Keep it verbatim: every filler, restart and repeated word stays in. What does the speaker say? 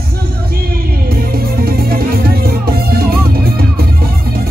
Suci.